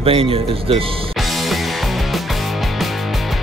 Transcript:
Is this?